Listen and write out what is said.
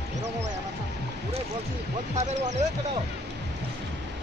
हेरौँ म यहाँ पुरै बल्छी बल्छी थापेर भन्यो है केटा हो।